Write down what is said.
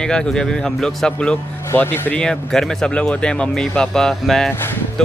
का, क्योंकि अभी हम लोग सब लोग बहुत ही फ्री हैं, घर में सब लोग होते हैं, मम्मी पापा मैं। तो।